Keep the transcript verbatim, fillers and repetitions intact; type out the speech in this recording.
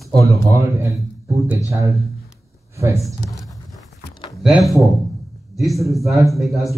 On hold and put the child first. Therefore, these results make us.